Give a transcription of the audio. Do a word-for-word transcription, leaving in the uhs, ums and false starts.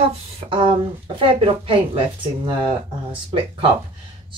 Have um, a fair bit of paint left in the uh, split cup.